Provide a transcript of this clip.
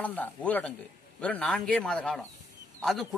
தான் ஊரடங்கு, வெறும் 4 மாத காலம். அது.